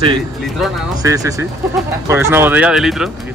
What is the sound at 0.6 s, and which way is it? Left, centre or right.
Speech, centre.